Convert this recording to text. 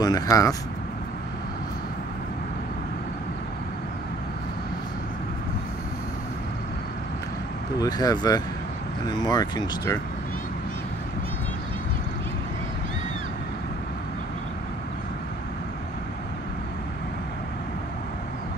And a half. Do we have any markings there?